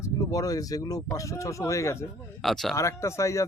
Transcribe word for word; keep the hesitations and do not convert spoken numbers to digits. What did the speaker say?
গুলো বড় হয়ে গেছে, সেগুলো পাঁচশো ছশো হয়ে গেছে। আচ্ছা। আর একটা সাইজ।